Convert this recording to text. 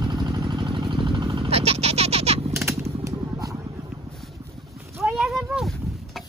ចាក់ចាក់ចាក់ចាក់ចាក់។